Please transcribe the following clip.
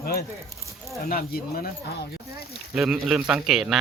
เฮ้ย เอาน้ำเย็นมานะ ลืมสังเกตนะ